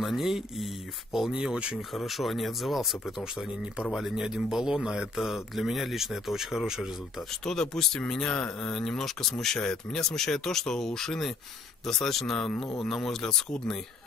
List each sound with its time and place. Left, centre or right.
0.0 s speech: centre
1.3 s speech: right
1.8 s speech: centre
7.4 s speech: centre